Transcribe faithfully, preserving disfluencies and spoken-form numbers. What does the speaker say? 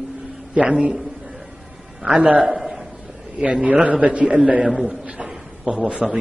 يعني على يعني رغبة ألا يموت وهو صغير.